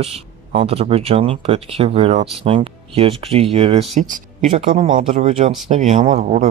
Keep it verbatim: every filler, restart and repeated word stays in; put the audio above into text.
Ադրբեջանին պետք է վերացնենք երկրի երեսից։ Իրականում ադրբեջանցիների համար որևէ։